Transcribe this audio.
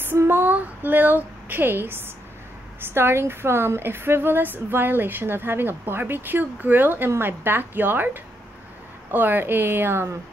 Small little case starting from a frivolous violation of having a barbecue grill in my backyard or a